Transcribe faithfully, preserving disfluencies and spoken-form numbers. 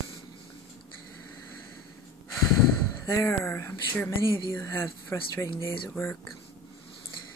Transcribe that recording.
There are, I'm sure many of you have frustrating days at work.